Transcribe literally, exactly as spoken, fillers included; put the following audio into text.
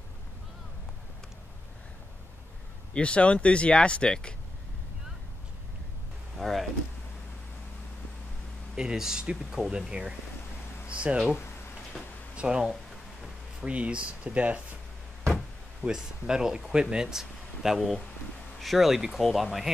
You're so enthusiastic. All right. It is stupid cold in here. So, so I don't freeze to death with metal equipment that will surely be cold on my hands.